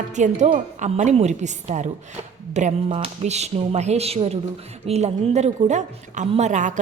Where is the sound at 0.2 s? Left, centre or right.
Right.